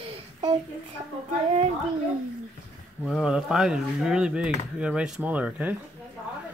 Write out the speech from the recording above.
It's dirty. Wow, the 5 is really big. You gotta write smaller, okay?